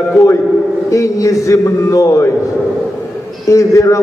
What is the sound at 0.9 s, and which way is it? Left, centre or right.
A man's voice, left.